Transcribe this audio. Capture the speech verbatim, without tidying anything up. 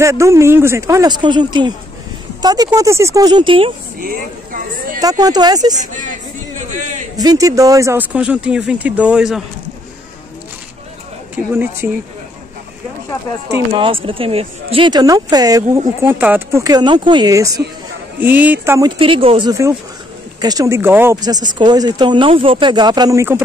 É domingo, gente. Olha os conjuntinhos. Tá de quanto esses conjuntinhos? Tá quanto esses? vinte e dois, ó, os conjuntinhos vinte e dois, ó. Que bonitinho. Tem máscara, tem meia. Gente, eu não pego o contato porque eu não conheço e tá muito perigoso, viu? Questão de golpes, essas coisas. Então não vou pegar pra não me comprometer.